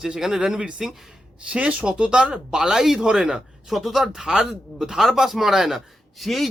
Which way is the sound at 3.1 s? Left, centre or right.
Right.